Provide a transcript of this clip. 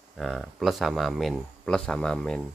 Nah, plus sama min, plus sama min.